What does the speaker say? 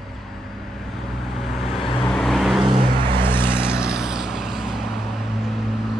(no speech)